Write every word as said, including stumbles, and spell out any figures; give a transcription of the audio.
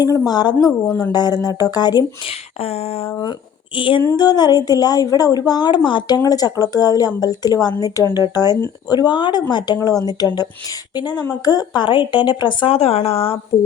മറന്നു പോകുന്നുണ്ടായിരുന്നു കേട്ടോ. കാര്യം എന്തോന്നറിയത്തില്ല, ഇവിടെ ഒരുപാട് മാറ്റങ്ങൾ ചക്കുളത്തുകാവിലെ അമ്പലത്തിൽ വന്നിട്ടുണ്ട് കേട്ടോ. ഒരുപാട് മാറ്റങ്ങൾ വന്നിട്ടുണ്ട്. പിന്നെ നമുക്ക് പറയിട്ടതിന്റെ പ്രസാദമാണ് ആ പൂ.